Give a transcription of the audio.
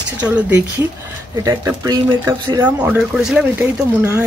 চলো দেখি। এটা একটা pre makeup serum order করেছিলাম, এটাই তো মনে হয়।